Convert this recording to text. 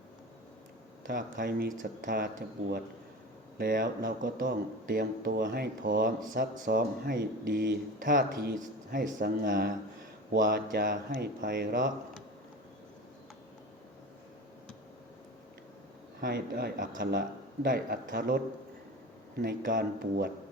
ถ้าใครมีศรัทธาจะบวชแล้วเราก็ต้องเตรียมตัวให้พร้อม ซักซ้อมให้ดี ท่าทีให้สง่า วาจาให้ไพเราะ ให้ได้อักขระ ได้อรรถรสในการบวช